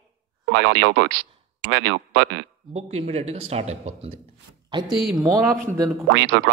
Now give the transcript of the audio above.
My audiobooks. Menu button. Book ఇమీడియట్గా start అయిపోతుంది. అయితే ఈ మోర్ ఆప్షన్ దేనికి? Read the